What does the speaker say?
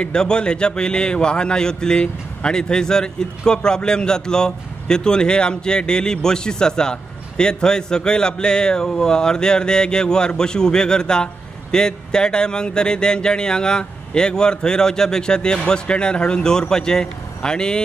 Double हेच्या पयलीं वाहनां येतली आनी थंयसर इतको प्रॉब्लेम जातलो. तेतून हे आमचे डेली बशीस आसा ते थंय सकयल आपले अर्दे अर्दे एक एक वर बशी उबे करता. ते त्या टायमाक तरी तेंच्यांनी हांगा एक वर थंय रावच्या पेक्षा ते बस स्टँडार हाडून दवरपाचे आनी.